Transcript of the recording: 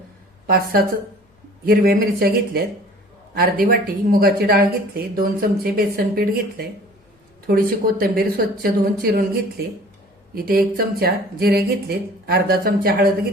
5-6 हिरव्या मिरच्या घेतल्यात, अर्धी वाटी मुगाची डाळ घेतली, 2 चमचे बेसन पीठ घेतले, थोडीशी कोथिंबीर स्वच्छ धुवून चिरून घेतली. इथे 1 चमचा जिरे घेतलेत, अर्धा चमचा हळद घेतली.